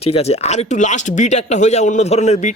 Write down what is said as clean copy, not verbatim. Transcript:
ঠিক আছে, আর একটু লাস্ট বিট একটা হয়ে যায়, অন্য ধরনের বিট।